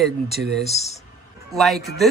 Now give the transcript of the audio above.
Into this. Like, this.